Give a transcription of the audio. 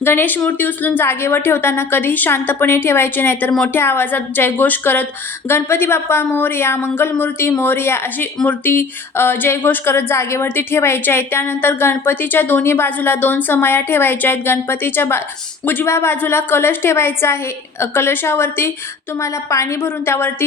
गणेश मूर्ती उचलून जागेवर ठेवताना कधीही शांतपणे ठेवायचे नाही, तर मोठ्या आवाजात जयघोष करत गणपती बाप्पा मोरया, मंगलमूर्ती मोरया अशी मूर्ती जयघोष करत जागेवरती ठेवायची आहे. त्यानंतर गणपतीच्या दोन्ही बाजूला दोन समया ठेवायच्या आहेत. गणपतीच्या उजव्या बाजूला कलश ठेवायचा आहे. कलशावरती तुम्हाला पाणी भरून त्यावरती.